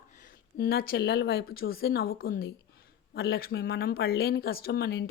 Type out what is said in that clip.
ఉన్న చెల్లెల వైపు చూసి నవ్వుకుంది వరలక్ష్మి. మనం పడలేని కష్టం మన ఇంటి.